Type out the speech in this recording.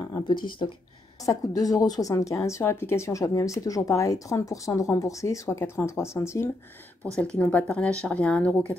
Un petit stock. Ça coûte 2,75 € sur l'application Shopmium, c'est toujours pareil, 30% de remboursé, soit 83 centimes. Pour celles qui n'ont pas de parrainage, ça revient à 1,99 €.